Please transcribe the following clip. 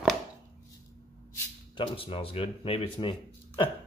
Something smells good. Maybe it's me.